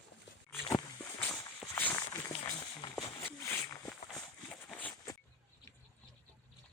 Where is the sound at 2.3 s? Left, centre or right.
Left.